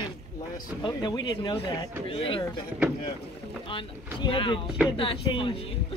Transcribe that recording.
Last Oh, no, we didn't know that. Really? Yeah. She had to change.